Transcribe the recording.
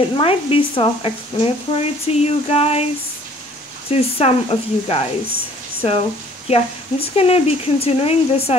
It might be self-explanatory to you guys, to some of you guys. So yeah, I'm just gonna be continuing this.